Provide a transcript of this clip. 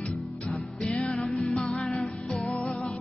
I've been a miner for.